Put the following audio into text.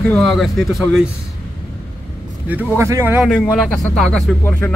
Okay mga guys, dito sa Waze. Dito po kasi yung ano, yung malakas na tagas, yung portion.